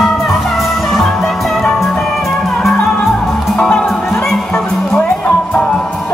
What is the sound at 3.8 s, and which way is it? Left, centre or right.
Music, centre.